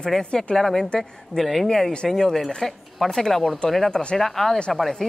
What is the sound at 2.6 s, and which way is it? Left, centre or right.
Speech, centre.